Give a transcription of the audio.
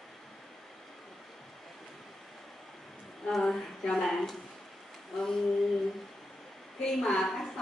Chào bạn. Khi mà phát.